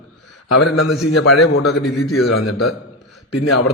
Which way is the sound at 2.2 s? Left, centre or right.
Left.